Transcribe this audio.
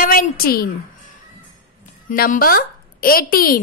17. Number 18.